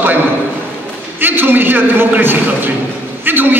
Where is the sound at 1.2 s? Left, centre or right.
Right.